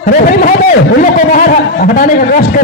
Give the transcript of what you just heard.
Referee महोदय, उन लोग को बाहर हटाने का कष्ट।